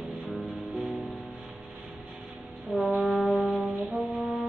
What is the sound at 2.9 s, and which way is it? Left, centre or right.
Brass instrument, right.